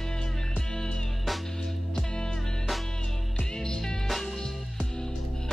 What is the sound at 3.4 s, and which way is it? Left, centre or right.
Music, centre.